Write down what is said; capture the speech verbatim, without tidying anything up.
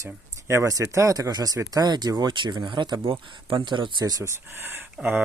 Я вас вітаю, також вас вітаю дівочий виноград або пантероцисус.